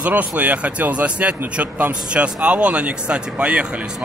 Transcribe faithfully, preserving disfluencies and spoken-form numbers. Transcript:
Взрослые я хотел заснять, но что-то там сейчас... А вон они, кстати, поехали.